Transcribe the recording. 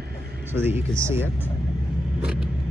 so that you can see it.